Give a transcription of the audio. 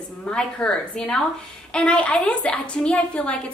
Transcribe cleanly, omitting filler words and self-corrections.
My curves, you know? And to me, I feel like it's